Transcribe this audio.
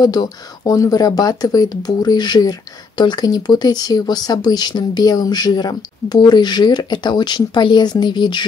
Он вырабатывает бурый жир, только не путайте его с обычным белым жиром. Бурый жир – это очень полезный вид жира.